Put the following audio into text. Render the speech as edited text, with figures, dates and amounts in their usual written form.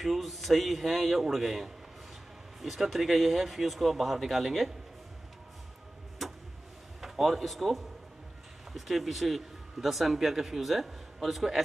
Fuse सही हैं या उड़ गए हैं। इसका तरीका ये है, फ्यूज़ को आप बाहर निकालेंगे और इसको, इसके पीछे 10 एम्पियर का फ्यूज़ है और इसको।